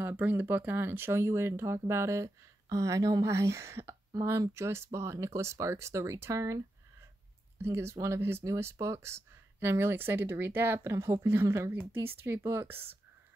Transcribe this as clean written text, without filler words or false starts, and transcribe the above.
Bring the book on and show you it and talk about it. I know my mom just bought Nicholas Sparks' The Return. I think it's one of his newest books, and I'm really excited to read that, but I'm hoping I'm going to read these three books.